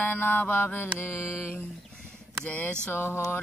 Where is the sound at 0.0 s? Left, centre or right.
Left.